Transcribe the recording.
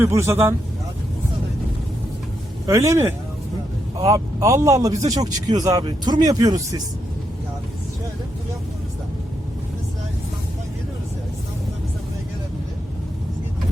Bursa'dan. Ya Bursa'daydık. Öyle mi? Abi, Allah Allah, biz de çok çıkıyoruz abi. Tur mu yapıyorsunuz siz? Ya biz şöyle tur yapmıyoruz da. Mesela İstanbul'dan geliyoruz ya. İstanbul'dan mesela buraya gelenleri biz getiriyoruz.